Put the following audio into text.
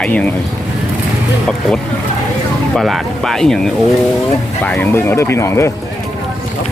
อหย่าง ปลากด ปลาหลาดปลาอีหยังโอ้ปลาหยังเบิ่งเอาเด้อพี่น้องเด้อ